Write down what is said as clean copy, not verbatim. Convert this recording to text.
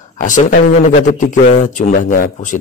Hasil kalinya negatif 3, jumlahnya positif.